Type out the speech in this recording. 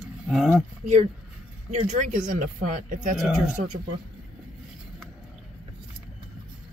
Huh? Your drink is in the front, if that's what you're searching for.